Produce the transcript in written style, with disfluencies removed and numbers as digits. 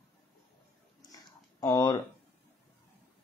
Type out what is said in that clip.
और।